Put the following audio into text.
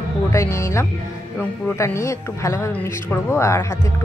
পুরোটাই নিয়ে নিলাম এবং পুরোটা নিয়ে একটু ভালোভাবে মিক্সড করব। আর হাতে একটু